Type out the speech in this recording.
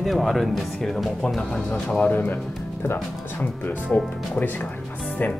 ではあるんですけれども、こんな感じのシャワールーム。ただシャンプー、ソープ、これしかありません。